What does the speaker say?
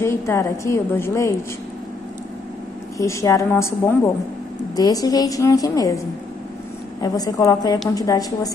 Ajeitar aqui o doce de leite, rechear o nosso bombom, desse jeitinho aqui mesmo. Aí você coloca aí a quantidade que você